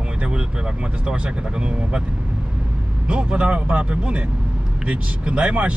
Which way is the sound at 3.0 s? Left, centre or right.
Right.